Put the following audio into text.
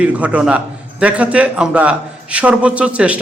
ঘটনা দেখাতে আমরা সর্বোচ্চ চেষ্টা।